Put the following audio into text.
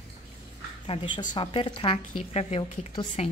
Tá, deixa eu só apertar aqui pra ver o que que tu sente.